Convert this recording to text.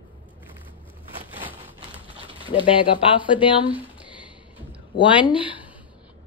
The bag up off of them. 1.